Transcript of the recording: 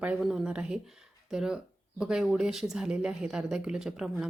बनवणार आहे. तर बघा, एवढे असे झालेले आहेत अर्धा किलोच्या प्रमाणात.